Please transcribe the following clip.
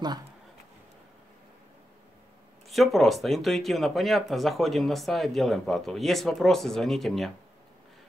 Все просто, интуитивно понятно. Заходим на сайт, делаем плату. Есть вопросы, звоните мне.